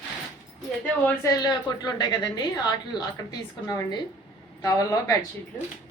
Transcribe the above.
ఇదైతే హోల్సేల్ కొట్లు ఉంటాయి కదండి, వాటిలో అక్కడ తీసుకున్నామండి టవల్లో బెడ్షీట్లు.